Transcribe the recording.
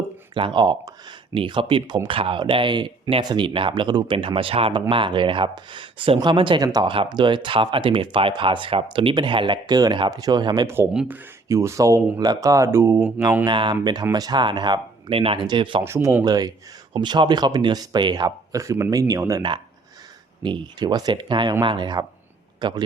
ล้างออก นี่เขาปิดผมขาวได้แนบสนิทนะครับ แล้วก็ดูเป็นธรรมชาติมากๆเลยนะครับ เสริมความมั่นใจกันต่อครับด้วย Tough Ultimate 5 Plus ครับ ตัวนี้เป็น Hair Lacquer นะครับ ที่ช่วยทำให้ผมอยู่ทรง แล้วก็ดูเงางามเป็นธรรมชาตินะครับ ในนานถึง 72 ชั่วโมงเลย ผมชอบที่เขาเป็นเนื้อสเปรย์ครับ ก็คือมันไม่เหนียวเหนอะหนะ นี่ถือว่าเสร็จง่ายมากๆเลยครับ กับผลิต